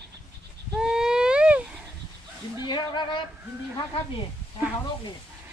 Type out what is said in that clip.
เฮ้ย ยินดีครับครับยินดีครับครับนี่ปลาเขานกนี่